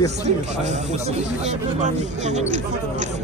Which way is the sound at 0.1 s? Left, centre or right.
Centre.